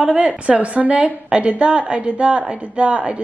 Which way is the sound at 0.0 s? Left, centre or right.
Centre.